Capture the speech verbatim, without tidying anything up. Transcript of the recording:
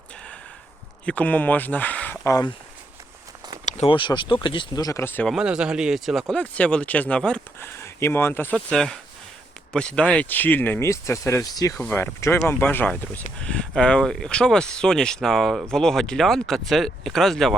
І кому можна. А, того, що штука дійсно дуже красива. У мене взагалі є ціла колекція величезна верб, і Моантасо це посідає чільне місце серед всіх верб. Чого я вам бажаю, друзі. Е, якщо у вас сонячна волога ділянка, це якраз для вас.